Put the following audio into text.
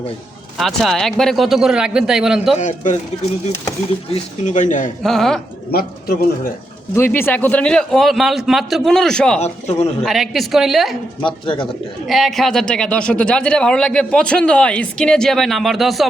ভাই। আচ্ছা, একবারে কত করে রাখবেন তাই বলেন তো? একবারে যদি কোনো দুই পিস কোনো ভাই নেয়, হ্যাঁ হ্যাঁ মাত্র 1500 টাকা। দুই পিস একত্রে নিলে মাত্র 1500। মাত্র 1500। আর এক পিস করে নিলে? মাত্র 1000 টাকা। 1000 টাকা। দর্শক, তো যার যেটা ভালো লাগবে, পছন্দ হয়, স্ক্রিনে যে ভাই নাম্বার দেওয়া আছে।